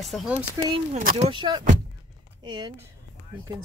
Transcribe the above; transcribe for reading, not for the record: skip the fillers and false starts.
That's the home screen when the door shut, and you can